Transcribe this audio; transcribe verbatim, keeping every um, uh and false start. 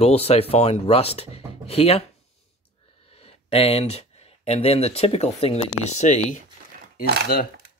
Also find rust here, and, and then the typical thing that you see is the